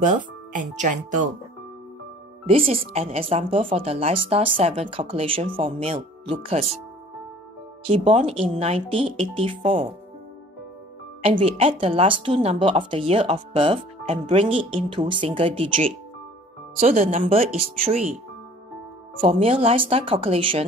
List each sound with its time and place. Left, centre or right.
0.0 s speech: centre
2.4 s speech: centre
7.9 s speech: centre
11.2 s speech: centre
19.2 s speech: centre